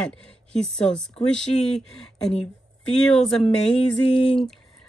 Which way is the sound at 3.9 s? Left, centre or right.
Left.